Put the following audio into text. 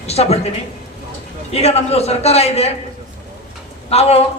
ಇಷ್ಟಪಡ್ತೀನಿ. ಈಗ ನಮ್ಮದು ಸರ್ಕಾರ ಇದೆ, ನಾವು.